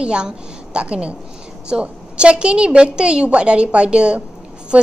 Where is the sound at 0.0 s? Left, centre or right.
Centre.